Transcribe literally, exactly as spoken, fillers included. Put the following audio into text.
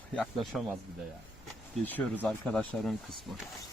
Yaklaşamaz bile yani. Geçiyoruz arkadaşlar ön kısmı.